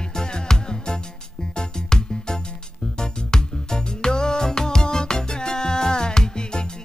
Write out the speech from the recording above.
Now. No more crying.